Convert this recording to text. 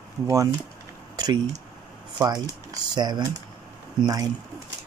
1 3 5 7 9।